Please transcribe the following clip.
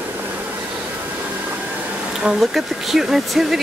Oh, look at the cute nativity.